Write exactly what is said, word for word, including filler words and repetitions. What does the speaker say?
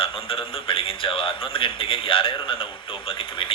ಹನ್ನೊಂದರಂದು ಬೆಳಗಿನ ಜಾವ ಹನ್ನೊಂದು ಗಂಟೆಗೆ ಯಾರ್ಯಾರು ನನ್ನ ಹುಟ್ಟುಹಬ್ಬಕ್ಕೆ ಭೇಟಿ.